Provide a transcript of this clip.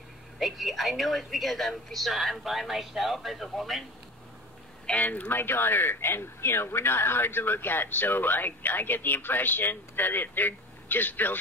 Like, I know it's because I'm by myself as a woman and my daughter, and, you know, we're not hard to look at. So I get the impression that they're just filthy.